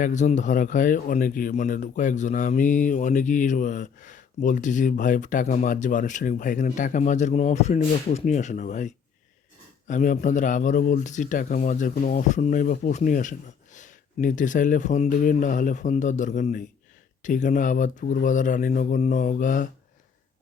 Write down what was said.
একজন ধরা খায়, অনেকেই মানে কয়েকজন, আমি অনেকেই বলতেছি ভাই টাকা মারছে বা আনুষ্ঠানিক, ভাই এখানে টাকা মারার কোনো অপশন বা প্রশ্নই আসে না ভাই। আমি আপনাদের আবারও বলতেছি, টাকা মারার কোনো অপশন নেই বা প্রশ্নই আসে না। নিতে চাইলে ফোন দেবেন, না হলে ফোন দেওয়ার দরকার নেই। ঠিকানা আবাদপুকুর বাজার, রানীনগর, নওগাঁ।